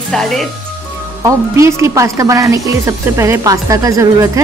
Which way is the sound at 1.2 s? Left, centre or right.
Centre.